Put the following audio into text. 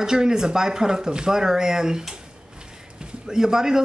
Margarine is a byproduct of butter, and your body doesn't.